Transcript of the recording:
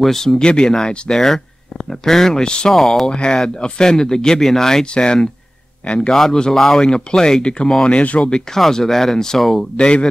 With some Gibeonites there. And apparently Saul had offended the Gibeonites, and God was allowing a plague to come on Israel because of that. And so David